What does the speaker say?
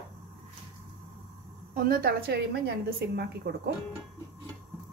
ഒന്ന് തിളച്ച് കഴിയുമ്പോൾ ഞാനിത് സിമ്മാക്കി കൊടുക്കും.